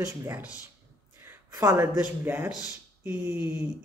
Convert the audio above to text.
Das mulheres. Fala das mulheres e